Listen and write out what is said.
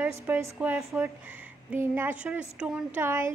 per square foot. The natural stone tiles.